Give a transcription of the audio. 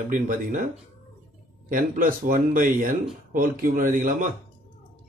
எப்படின்னு பார்த்தீங்கன்னா, n plus 1 by n whole கியூப்னு எழுதிக்கலாமா?